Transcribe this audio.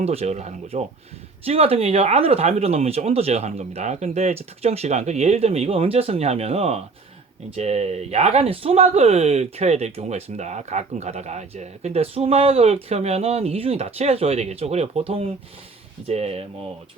온도 제어를 하는 거죠. 지금 같은 경우에 이제 안으로 다 밀어 넣으면 이제 온도 제어하는 겁니다. 근데 이제 특정 시간, 예를 들면 이건 언제 쓰냐 하면은 이제 야간에 수막을 켜야 될 경우가 있습니다. 가끔 가다가 이제. 근데 수막을 켜면은 이중이 다 채워줘야 되겠죠. 그래요. 보통 이제 뭐.